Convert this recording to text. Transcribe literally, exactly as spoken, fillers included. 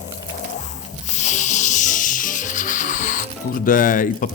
Kurde, i.